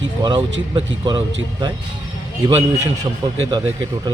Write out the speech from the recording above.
কী করা উচিত বা কী করা উচিত নয়, ইভ্যালুয়েশন সম্পর্কে তাদেরকে টোটাল।